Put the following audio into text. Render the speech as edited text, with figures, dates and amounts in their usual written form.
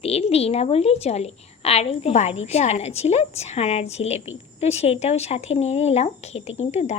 তেল দিই না বললেই চলে। আর এই বাড়িতে আনা ছিল ছানার জিলেপি, তো সেটাও সাথে নিয়ে নিলাম, খেতে কিন্তু।